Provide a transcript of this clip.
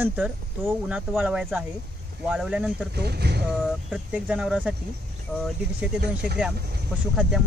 नंतर तो उन्हात वाळवायचा आहे. वाळवल्यानंतर तो प्रत्येक जनावरासाठी 150 ते 200 ग्रॅम पशुखाद्यामध्ये.